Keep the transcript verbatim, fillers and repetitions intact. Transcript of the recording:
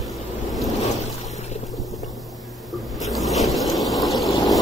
(no speech)